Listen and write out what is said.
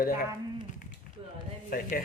เลยฮะ ใส่แค่